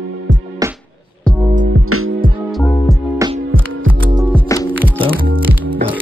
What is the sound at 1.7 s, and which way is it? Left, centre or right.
Music, right.